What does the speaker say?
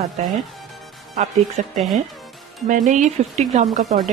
आता है, आप देख सकते हैं। मैंने ये 50 ग्राम का प्रोडक्ट।